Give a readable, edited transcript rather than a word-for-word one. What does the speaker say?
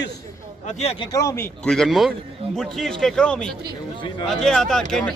Atje ke kromi. Ku i kanë marrë? Në Bulqizë ke kromi. Atje ata ke.